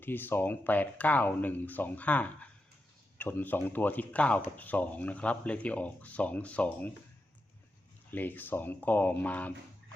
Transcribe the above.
ที่ 289125 ชน 2 ตัวที่ 9 กับ 2 นะครับ เลขที่ออก 22 เลข 2 ก็มา